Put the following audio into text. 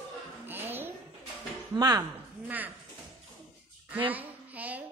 A Mom. Mom. I have.